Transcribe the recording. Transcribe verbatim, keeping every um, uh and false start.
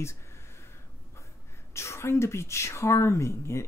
He's trying to be charming.